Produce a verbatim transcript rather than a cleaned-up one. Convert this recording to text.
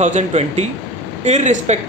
thousand twenty, irrespective.